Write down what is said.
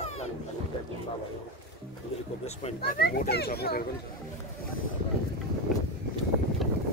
जानु गुम्बा भयो, मिरिकको base point motel छ, मोटेल पनि छ।